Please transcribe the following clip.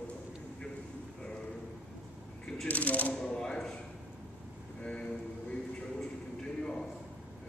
Continue on with our lives, and we chose to continue on.